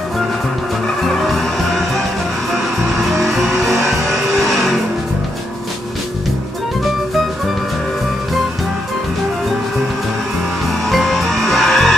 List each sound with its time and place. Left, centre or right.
1.0 s music: centre
3.0 s music: centre
10.9 s music: centre